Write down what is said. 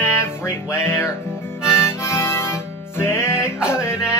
Everywhere. Sing.